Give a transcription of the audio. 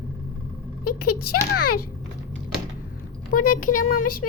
Ve kaçıyorlar. Burada kırılmamış bir